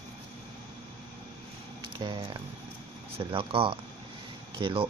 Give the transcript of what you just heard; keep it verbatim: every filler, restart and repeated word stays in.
แก้ม เสร็จแล้วก็ เคโล